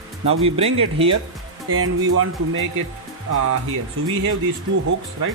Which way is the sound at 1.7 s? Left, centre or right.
Right.